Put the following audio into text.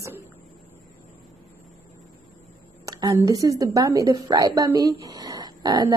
And this is the bammy, the fried bammy. And